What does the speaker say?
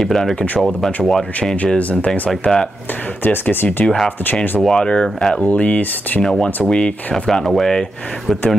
Keep it under control with a bunch of water changes and things like that. With discus, you do have to change the water at least, you know, once a week. I've gotten away with doing